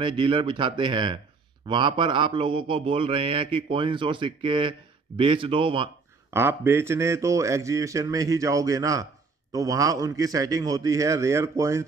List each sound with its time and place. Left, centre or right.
0.0 s a man's voice: right
6.3 s speech: centre